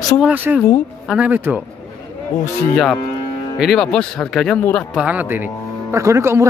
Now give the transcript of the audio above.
11.000 anak wedok. Oh, siap. Ini Pak Bos harganya murah banget ini. Regane kok murah.